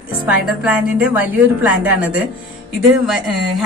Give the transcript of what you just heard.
Spider പ്ലാന്റിന്റെ വലിയൊരു plant ആണിത്. ഇത്.